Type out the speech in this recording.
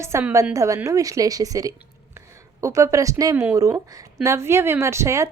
ಸಂಬಂಧವನ್ನು ವಿಶ್ಲೇಷಿಸಿರಿ. ಉಪಪ್ರಶ್ನೆ 3, ನವ್ಯ ವಿಮರ್ಶೆಯ.